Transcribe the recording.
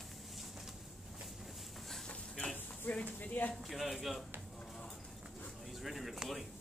Ruined the video. You wanna go? Oh, he's already recording.